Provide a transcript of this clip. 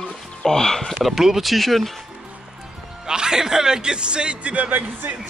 Åh, er der blod på t-shirten? Nej, men man kan se det der, man kan se.